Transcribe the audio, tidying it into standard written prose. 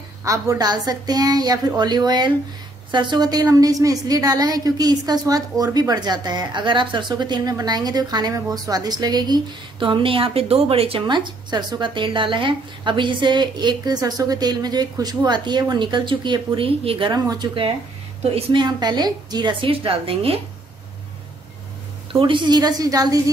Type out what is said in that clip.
आप वो डाल सकते हैं, या फिर ऑलिव ऑयल। सरसों का तेल हमने इसमें इसलिए डाला है क्योंकि इसका स्वाद और भी बढ़ जाता है। अगर आप सरसों के तेल में बनाएंगे तो खाने में बहुत स्वादिष्ट लगेगी। तो हमने यहाँ पे 2 बड़े चम्मच सरसों का तेल डाला है। अभी जैसे एक सरसों के तेल में जो एक खुशबू आती है वो निकल चुकी है पूरी, ये गर्म हो चुका है। तो इसमें हम पहले जीरा सीड्स डाल देंगे। थोड़ी सी जीरा सीड्स डाल दीजिए।